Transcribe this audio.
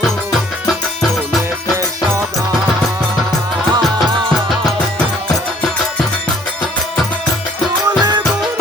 ফুলেতে সদা।